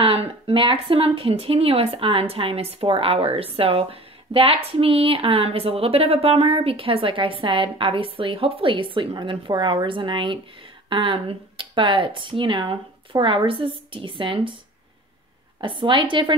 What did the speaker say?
Maximum continuous on time is 4 hours. So that to me is a little bit of a bummer because, like I said, obviously, hopefully you sleep more than 4 hours a night. But, you know, 4 hours is decent. A slight difference.